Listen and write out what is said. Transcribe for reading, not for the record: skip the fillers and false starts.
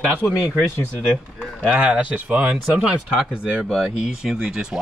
That's what me and Chris used to do. Yeah, that's just fun. Sometimes Taka's there, but he's usually just